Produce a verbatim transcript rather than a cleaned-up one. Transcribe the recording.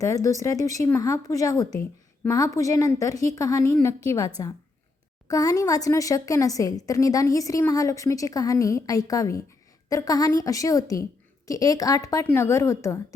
तर दुसऱ्या दिवशी महापूजा होते. महापूजेनंतर ही कहाणी नक्की वाचा. कहाणी वाचणं शक्य नसेल तर निदान ही श्री महालक्ष्मीची कहाणी ऐकावी. तर कहाणी अशी होती की एक आटपाट नगर होतं.